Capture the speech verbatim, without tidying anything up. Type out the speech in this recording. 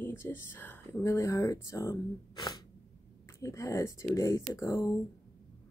It just it really hurts. Um, he passed two days ago.